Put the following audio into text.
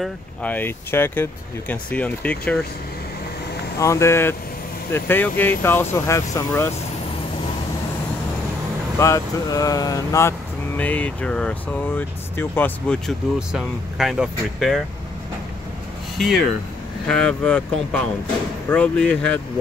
I check it, you can see on the pictures. On the tailgate also have some rust, but not major, so it's still possible to do some kind of repair. Here have a compound, probably had